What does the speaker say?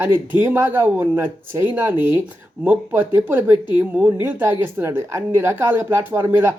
అని ధీమాగా ఉన్న చైనాని ముప్ప తిప్పులు పెట్టి మూడు నీళ్ళు తాగేస్తున్నాడు. అన్ని రకాలుగా ప్లాట్ఫామ్ మీద.